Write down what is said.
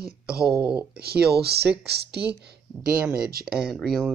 Heal 60 damage and